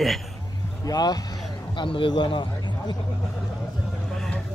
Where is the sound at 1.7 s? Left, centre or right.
Left.